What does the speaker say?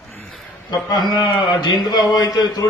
કપાસના ઝીંડવા હોય તો.